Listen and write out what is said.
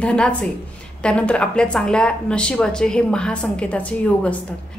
धनाचे, त्यानंतर आपल्या चांगल्या नशिबाचे हे महासंकेताचे योग असतात.